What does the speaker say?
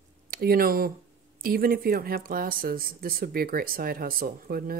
You know, even if you don't have glasses, this would be a great side hustle, wouldn't